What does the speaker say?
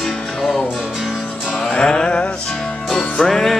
Call. Ask a friend.